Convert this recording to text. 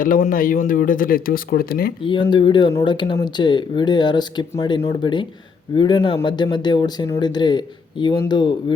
ಎಲ್ಲವನ್ನ ಈ ಒಂದು ವಿಡಿಯೋದಲ್ಲಿ ತಿಳಿಸ್ಕೊಡ್ತೀನಿ. ಈ ಒಂದು ವಿಡಿಯೋ ನೋಡೋಕ್ಕಿಂತ ಮುಂಚೆ ವಿಡಿಯೋ ಯಾರೂ ಸ್ಕಿಪ್ ಮಾಡಿ ನೋಡಬೇಡಿ. ವಿಡಿಯೋನ ಮಧ್ಯೆ ಮಧ್ಯೆ ಓಡಿಸಿ ನೋಡಿದರೆ ಈ ಒಂದು.